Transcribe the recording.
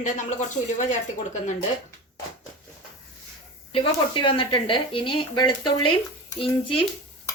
നമ്മൾ കുറച്ച് ഉലുവ ചേർത്തി കൊടുക്കുന്നുണ്ട്. ഉലുവ പൊട്ടി വന്നിട്ടുണ്ട്. ഇനി വെളുത്തുള്ളിയും ഇഞ്ചിയും.